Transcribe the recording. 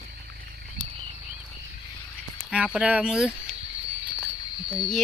આપણે.